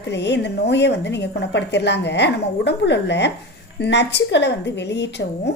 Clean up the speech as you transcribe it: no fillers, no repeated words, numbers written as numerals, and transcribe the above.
இந்த நோயை வந்து நீங்கள் குணப்படுத்திடலாங்க. நம்ம உடம்புல உள்ள நச்சுக்களை வந்து வெளியேற்றவும்.